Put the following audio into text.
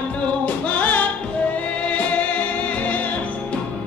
Know my place.